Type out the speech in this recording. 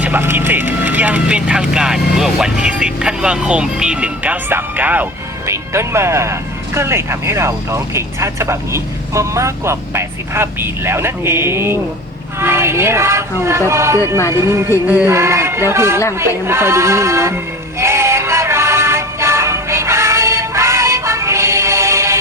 ฉบับที่ 7 อย่างเป็นทางการเมื่อวันที่ 10 ธันวาคมปี 1939 เป็นต้นมา ก็เลยทำให้เราร้องเพลงชาติฉบับนี้มามากกว่า 85 ปีแล้วนั่นเอง โอ้ มาแล้ว ເຮົາແບບເກີດມາໄດ້ຍິນເພງນີ້ເລີຍນະ ແລ້ວເພງຫຼັງໄປຍັງບໍ່ຄ່ອຍໄດ້ຍິນເນາະ.